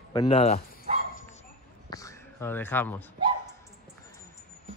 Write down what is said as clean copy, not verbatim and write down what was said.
Pues nada, lo dejamos.